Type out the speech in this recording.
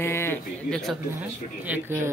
देख सकते हैं एक।